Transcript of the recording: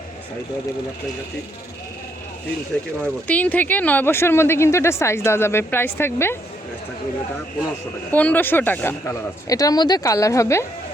Size দেওয়া যাবে আপনার 3 থেকে 9 বছর। 3 থেকে 9 বছরের মধ্যে কিন্তু এটা সাইজ দেওয়া যাবে। প্রাইস থাকবে প্রাইস থাকবে এটা 1500 টাকা। 1500 টাকা। কালার আছে। এটার মধ্যে কালার হবে।